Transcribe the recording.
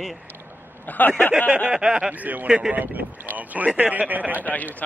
You said when I robbed him. No, I'm playing. I thought he was.